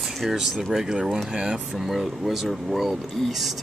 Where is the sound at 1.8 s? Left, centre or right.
Centre.